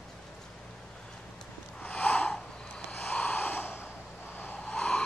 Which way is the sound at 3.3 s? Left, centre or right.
Left.